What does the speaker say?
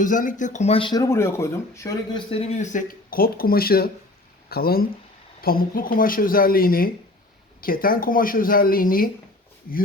Özellikle kumaşları buraya koydum. Şöyle gösterebilirsek kot kumaşı, kalın pamuklu kumaş özelliğini, keten kumaş özelliğini,